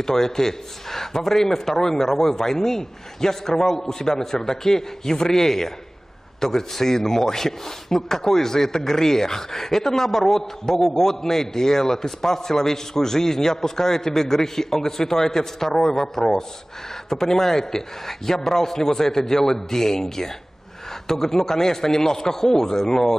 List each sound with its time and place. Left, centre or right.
0.0 s speech: centre
6.7 s speech: centre